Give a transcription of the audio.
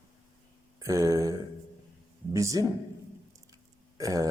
Bizim